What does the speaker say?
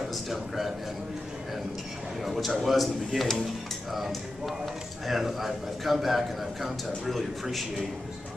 As a Democrat, and you know, which I was in the beginning, and I've come back and I've come to really appreciate